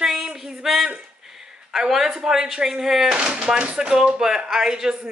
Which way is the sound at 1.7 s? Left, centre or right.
Centre.